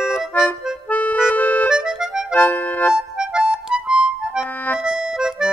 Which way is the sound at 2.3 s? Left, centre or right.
Left.